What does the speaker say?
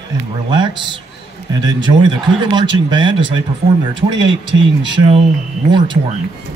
And relax and enjoy the Cougar Marching Band as they perform their 2018 show, War Torn.